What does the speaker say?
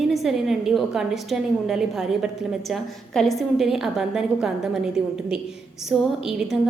అయినా సరేనండి, ఒక అండర్స్టాండింగ్ ఉండాలి భార్యాభర్తల మధ్య. కలిసి ఉంటేనే ఆ బంధానికి ఒక అందం అనేది ఉంటుంది. సో ఈ విధంగా.